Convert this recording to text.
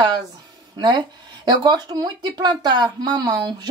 Casa, né? Eu gosto muito de plantar mamão.